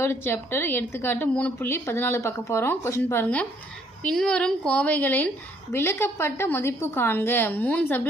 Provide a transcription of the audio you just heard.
Third chapter எடுத்துக்காட்டு 3.14 பார்க்க போகிறோம். கொஷின் பாருங்கள். பின்வரும் கோவைகளின் விலக்கப்பட்ட மதிப்பு காண்க. மூணு சப்.